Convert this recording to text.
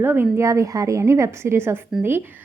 వింధ్యా విహారీ అని web series వస్తుంది.